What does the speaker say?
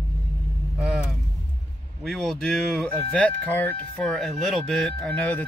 We will do a vet cart for a little bit. I know that